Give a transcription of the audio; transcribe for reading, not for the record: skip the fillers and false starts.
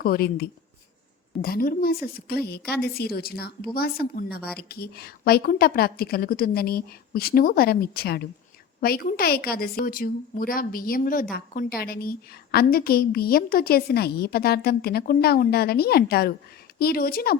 కోరింది. ధనుర్మాస శుక్ల ఏకాదశి రోజున ఉపవాసం ఉన్నవారికి వైకుంఠ ప్రాప్తి కలుగుతుందని విష్ణువు వరం ఇచ్చాడు. వైకుంఠ ఏకాదశి రోజు ముర బియ్యంలో దాక్కుంటాడని, అందుకే బియ్యంతో చేసిన ఏ పదార్థం తినకుండా ఉండాలని అంటారు. ఈ రోజున.